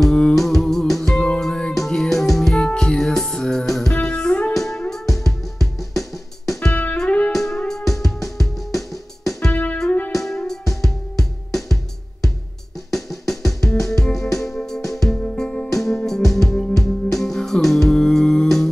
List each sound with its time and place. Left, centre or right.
0.0 s music: centre
1.7 s music: centre
4.0 s music: centre
4.6 s music: centre
6.7 s music: left
7.3 s music: centre
9.5 s music: left
10.1 s music: centre
15.3 s music: centre